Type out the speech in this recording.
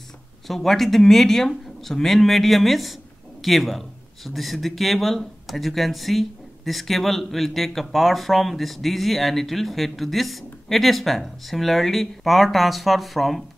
So what is the medium? So main medium is cable. So this is the cable. As you can see, this cable will take a power from this DG and it will feed to this ATS panel. Similarly, power transfer from